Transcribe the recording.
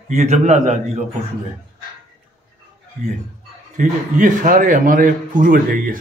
ये जमुना दास जी का फोटो है ये, ठीक है। ये सारे हमारे पूर्वज है ये।